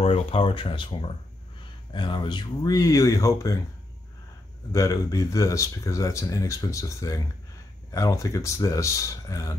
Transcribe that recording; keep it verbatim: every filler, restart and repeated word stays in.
Toroidal power transformer. And I was really hoping that it would be this, because that's an inexpensive thing. I don't think it's this, and